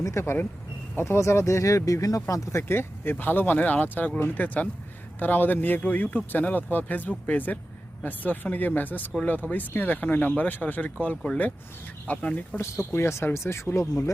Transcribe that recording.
নিতে পারেন। অথবা যারা দেশের বিভিন্ন প্রান্ত থেকে এই ভালো মানের আনার চারাগুলো নিতে চান, তারা আমাদের নিয়েগ্রো ইউটিউব চ্যানেল অথবা ফেসবুক পেজের মেসেজ অপশনে গিয়ে মেসেজ করলে অথবা স্ক্রিনে দেখানো নাম্বারে সরাসরি কল করলে আপনার নিকটস্থ কুরিয়ার সার্ভিসে সুলভ মূল্যে।